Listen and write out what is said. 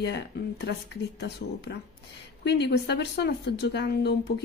È trascritta sopra. Quindi questa persona sta giocando un pochino.